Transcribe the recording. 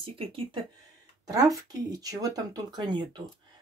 И какие-то травки, и чего там только нету.